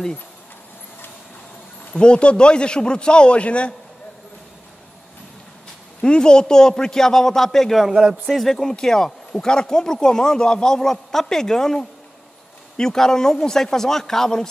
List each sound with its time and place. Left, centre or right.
2.0 s a man's voice: left
6.0 s speech: centre